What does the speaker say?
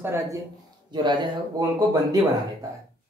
का राज्य जो राजा है वो उनको बंदी बना लेता है।